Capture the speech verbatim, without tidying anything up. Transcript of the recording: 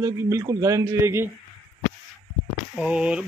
की बिल्कुल गारंटी रहेगी। और।